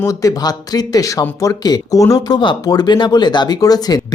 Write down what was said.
মধ্যে ভ্রাতৃত্বের সম্পর্কে কোনো প্রভাব পড়বে না বলে দাবি করেছেন।